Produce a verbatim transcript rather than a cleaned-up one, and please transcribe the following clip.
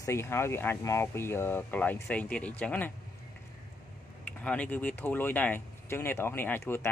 ស៊ីហើយវាអាចមកពីកន្លែងផ្សេងទៀតអីចឹងណាហើយនេះគឺវាធូរលុយដែរអញ្ចឹងអ្នកទាំងអស់គ្នាអាចធ្វើតាម។